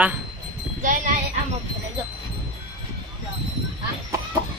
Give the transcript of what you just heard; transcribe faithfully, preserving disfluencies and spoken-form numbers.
જઈને આમ આમ કરે જો.